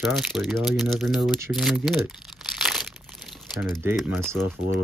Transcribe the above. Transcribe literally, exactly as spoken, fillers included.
Chocolate, y'all. You never know what you're gonna get. Kind of date myself a little.